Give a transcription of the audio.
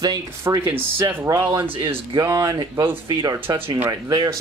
Thank freaking Seth Rollins is gone. Both feet are touching right there.